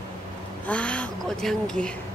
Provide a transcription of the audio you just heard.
아, 꽃향기.